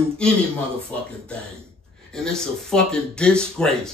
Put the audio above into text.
Do any motherfucking thing. And it's a fucking disgrace.